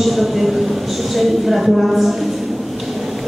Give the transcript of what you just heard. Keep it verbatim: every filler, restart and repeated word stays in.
Się do tych życzeń i gratulacji.